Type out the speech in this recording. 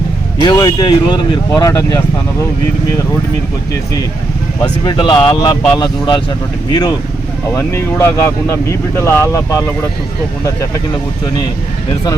ఏవైతే ఈ రోజున మీరు పోరాటం చేస్తున్నారో, వీధి మీద రోడ్డు మీదకి వచ్చేసి పసిబిడ్డల ఆలనా పాలన చూడాల్సినటువంటి మీరు అవన్నీ కూడా కాకుండా మీ బిడ్డల ఆలనా పాలన కూడా చూసుకోకుండా చెట్ల కింద కూర్చొని నిరసన.